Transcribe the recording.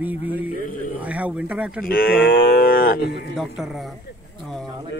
I have interacted with Doctor.